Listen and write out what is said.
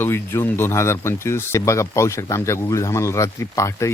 26 जून 2025. हे बघा, पाहू शकता आमच्या गुगळी धामाला रात्री पहाटे.